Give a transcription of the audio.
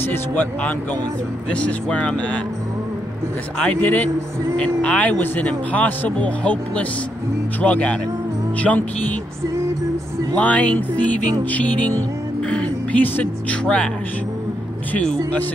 Is what I'm going through. This is where I'm at. Because I did it, and I was an impossible, hopeless drug addict, junkie, lying, thieving, cheating piece of trash to a